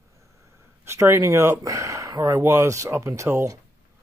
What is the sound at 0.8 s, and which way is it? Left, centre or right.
Speech, right.